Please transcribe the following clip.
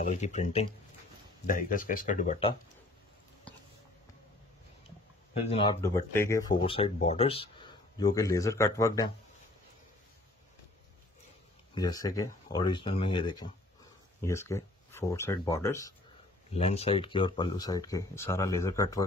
की प्रिंटिंग, 2.5 गज का इसका दुपट्टा। फिर जनाब दुपट्टे के four side borders जो कि laser cut work हैं, जैसे कि ओरिजिनल में ये देखें, ये इसके four side borders, length side के और पल्लू साइड के सारा laser cut work.